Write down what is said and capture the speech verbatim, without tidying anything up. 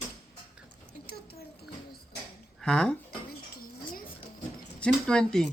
Ito twenty years old. Ha? twenty years old. Sino twenty?